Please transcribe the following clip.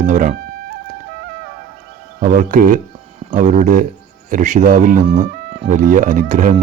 പറയുന്നവരാണ്. അവർക്ക് അവരുടെ രക്ഷിതാവിൽ നിന്ന് വലിയ അനുഗ്രഹങ്ങൾ.